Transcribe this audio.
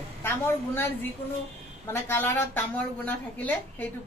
তামৰ গুণাৰ যিকোনো মানে কালাৰত তামৰ গুণা থাকিলে সেইটো।